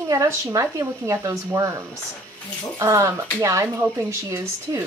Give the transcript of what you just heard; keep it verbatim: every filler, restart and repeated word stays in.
At us, she might be looking at those worms. I hope so. Um, yeah, I'm hoping she is too.